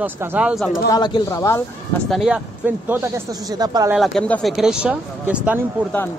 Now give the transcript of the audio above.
Els casals, el local aquí al Raval, es tenia fent tota aquesta societat paral·lela que hem de fer créixer, que és tan important.